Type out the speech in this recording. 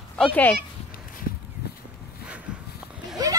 Okay.